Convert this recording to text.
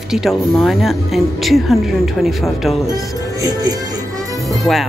$50 miner and $225. Wow.